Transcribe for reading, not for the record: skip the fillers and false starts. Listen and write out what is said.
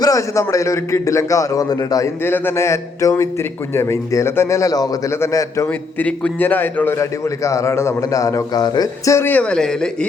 പ്രാവശ്യം നമ്മുടെ കയ്യിൽ ഒരു കിഡിലൻ കാറ് വന്നിട്ടുണ്ട്. ഇന്ത്യയിലെ തന്നെ ഏറ്റവും ഇത്തിരി കുഞ്ഞൻ, ഇന്ത്യയിലെ തന്നെയല്ല ലോകത്തിലെ തന്നെ ഏറ്റവും ഇത്തിരി കുഞ്ഞനായിട്ടുള്ള ഒരു അടിപൊളി കാറാണ് നമ്മുടെ നാനോ കാറ്. ചെറിയ വിലയിൽ ഈ